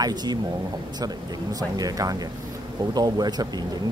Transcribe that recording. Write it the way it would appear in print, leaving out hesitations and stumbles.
IG 網紅出嚟影相嘅一間嘅，好多會喺出邊影。